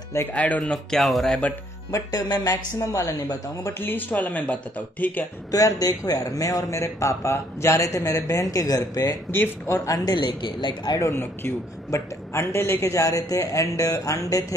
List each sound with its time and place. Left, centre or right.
0.3 s speech: centre
0.6 s speech: centre
1.9 s speech: left
2.8 s speech: left
3.8 s speech: left
5.5 s speech: left
9.3 s speech: left
9.8 s speech: left
11.0 s a woman's voice: left